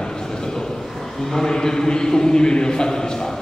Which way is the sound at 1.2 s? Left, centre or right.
Centre.